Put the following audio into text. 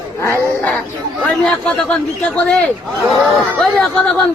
আল্লাহ, ওই মিয়া কতক্ষণ ভিক্ষা করে, ওই মিয়া কতক্ষণ।